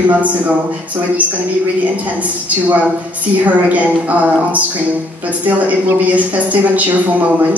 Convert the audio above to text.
Months ago, so it's going to be really intense to see her again on screen. But still, it will be a festive and cheerful moment.